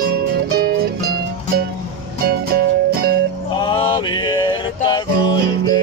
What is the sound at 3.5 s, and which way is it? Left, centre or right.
Music, left.